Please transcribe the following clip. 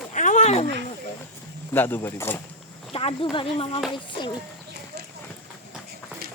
আমার মামা বাড়ি। দাদু বাড়ি বল। দাদু বাড়ি, মামা বাড়ি সেম।